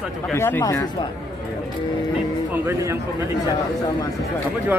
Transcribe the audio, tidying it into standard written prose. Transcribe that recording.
Pakaian Bisnisnya. Mahasiswa. Ini monggo, ini yang pemiliknya. Usaha mahasiswa. Kamu jual.